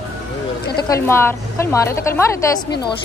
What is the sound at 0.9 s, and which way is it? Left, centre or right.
Speech, centre.